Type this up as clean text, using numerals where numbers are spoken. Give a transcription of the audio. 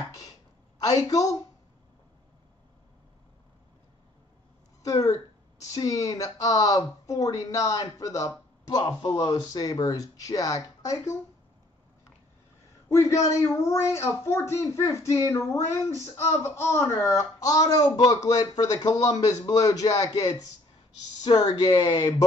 Eichel. 13 of 49 for the Buffalo Sabres, Jack Eichel. We've got a 14-15 Rings of Honor auto booklet for the Columbus Blue Jackets, Sergei.